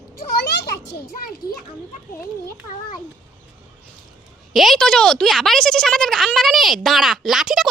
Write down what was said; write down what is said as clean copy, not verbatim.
চলে গেছে। যাই গিয়ে আমটা পেরে নিয়ে পালাই। এই তোজো, তুই আবার এসেছিস আমাদের আম বাগানে? দাঁড়া, লাঠিটা।